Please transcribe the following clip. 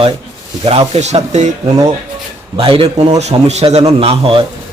গ্রাহকের সাথে কোনো বাইরের কোনো সমস্যা যেন না হয়।